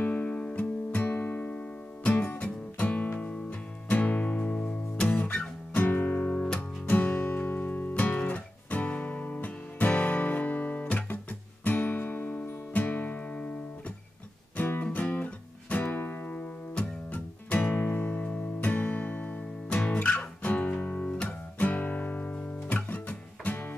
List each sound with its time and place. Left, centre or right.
0.0 s music: left
0.6 s music: left
14.6 s music: left
21.1 s music: centre
21.5 s guitar: left